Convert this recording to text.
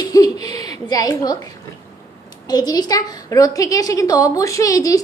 যাই হোক, এই জিনিসটা রোদ থেকে এসে কিন্তু অবশ্যই এই জিনিসটা।